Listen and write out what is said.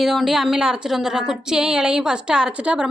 இதை கொண்டி அம்மியில் அரைச்சிட்டு வந்துடுறேன். குச்சியையும் இலையும் ஃபஸ்ட்டு அரைச்சிட்டு அப்புறம்.